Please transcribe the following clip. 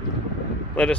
Let us